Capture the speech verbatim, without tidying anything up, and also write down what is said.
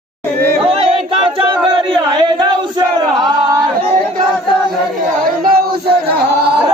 ओ एकाच्या घरी आहे नवशेर हार. एकाच्या घरी आहे नवशेर हार.